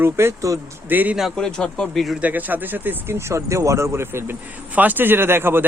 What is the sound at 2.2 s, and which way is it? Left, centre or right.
Speech, right.